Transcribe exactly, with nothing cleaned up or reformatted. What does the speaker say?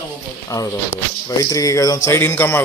ಹೌದೌದು, ರೈತರಿಗೆ ಈಗ ಅದೊಂದು ಸೈಡ್ ಇನ್ಕಮ್.